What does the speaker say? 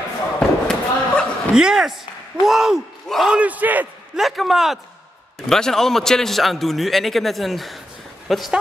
Yes! Wow! Holy shit! Lekker, maat! Wij zijn allemaal challenges aan het doen nu en ik heb net een... Wat is dat?